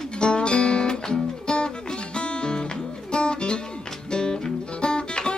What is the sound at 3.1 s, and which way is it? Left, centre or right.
Music, left.